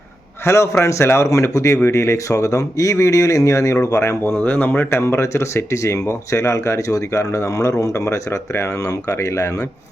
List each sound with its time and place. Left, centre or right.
0.4 s speech: left
4.2 s speech: left
8.8 s speech: left